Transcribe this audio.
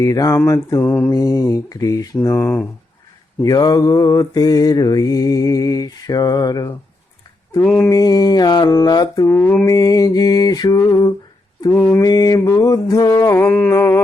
রাম তুমি কৃষ্ণ জগতের ঈশ্বর। তুমি আল্লাহ, তুমি যিশু, তুমি বুদ্ধ অন্য।